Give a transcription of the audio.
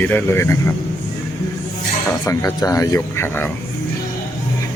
ได้เลยนะครับ พระสังฆจายหยกขาว